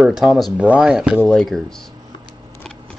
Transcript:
Thomas Bryant for the Lakers.